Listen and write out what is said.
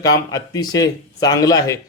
काम अतिशय चांगलं आहे.